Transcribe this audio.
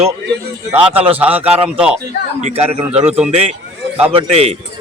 దాతల సహకారంతో ఈ కార్యక్రమం జరుగుతుంది. కాబట్టి.